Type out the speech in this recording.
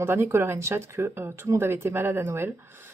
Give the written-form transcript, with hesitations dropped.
Mon dernier Color and Chat que tout le monde avait été malade à Noël.